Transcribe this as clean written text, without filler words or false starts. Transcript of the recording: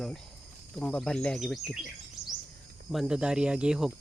ನೋಡಿ, ತುಂಬ ಬಲ್ಲೆಯಾಗಿ ಬಿಟ್ಟಿದೆ. ಬಂದ ದಾರಿಯಾಗಿಯೇ ಹೋಗ್ತಾ.